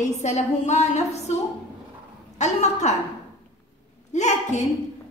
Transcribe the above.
ليس لهما نفس المقام، لكن.